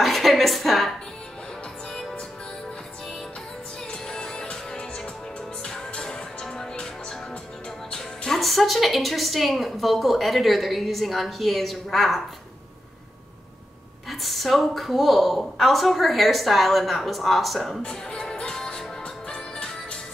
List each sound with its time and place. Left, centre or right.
0.0 s a sound: centre
4.1 s music: centre
8.4 s a woman's voice: centre
14.2 s a woman's voice: centre
17.8 s music: centre